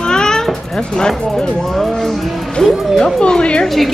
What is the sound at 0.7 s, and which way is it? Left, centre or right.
Music, left.